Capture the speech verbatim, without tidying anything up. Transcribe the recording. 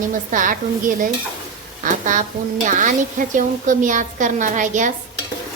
मस्त आटून गेलंय. आता आपण मी आणि ह्याच्याहून कमी आज करणार आहे गॅस.